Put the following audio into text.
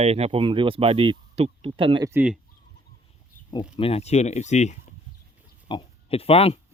นะครับผมหรือว่าสบายดีทุกทุกท่านนะ FC โอ้ไม่น่าเชื่อนะ FC เอาเห็ดฟาง